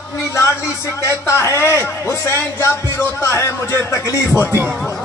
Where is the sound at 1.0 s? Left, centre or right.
Left.